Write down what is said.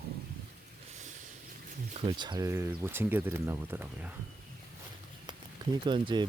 그걸 잘 못 챙겨드렸나 보더라고요. 그러니까 이제.